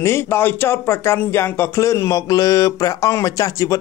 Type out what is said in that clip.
នេះ ដោយចោទប្រកាន់យ៉ាងកក្លឿនមកលើព្រះអង្គម្ចាស់ជីវិត។